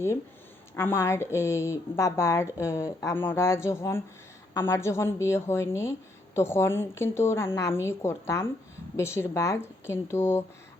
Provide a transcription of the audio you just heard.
আমার এই বাবার, আমার যখন বিয়ে হয়নি তখন কিন্তু রান্না আমিই করতাম বেশিরভাগ, কিন্তু।